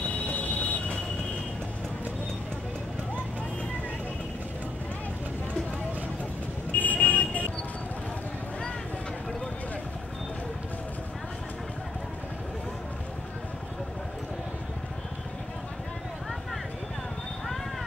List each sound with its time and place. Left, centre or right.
0.3 s train: left
6.7 s vehicle: left